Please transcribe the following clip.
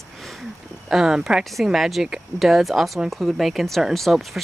Practicing magic does also include making certain soaps for